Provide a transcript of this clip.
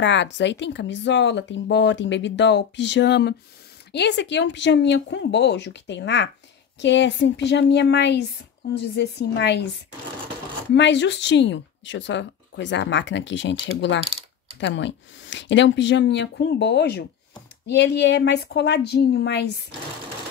Aí tem camisola, tem body, tem baby doll, pijama. E esse aqui é um pijaminha com bojo que tem lá, que é assim, um pijaminha mais, vamos dizer assim, mais justinho. Deixa eu só coisar a máquina aqui, gente, regular o tamanho. Ele é um pijaminha com bojo e ele é mais coladinho, mais...